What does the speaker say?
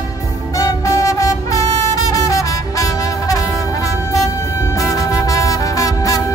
(no speech)